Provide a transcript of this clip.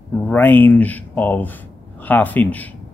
range of half inch.